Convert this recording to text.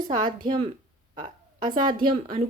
సాధ్యం అసాధ్యం.